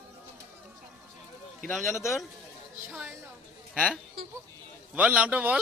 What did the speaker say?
কি নাম জানো তোর? স্বর্ণ। হ্যাঁ বল, নামটা বল।